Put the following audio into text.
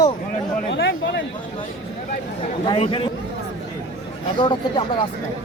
11টা থেকে আমরা রাস্তায়।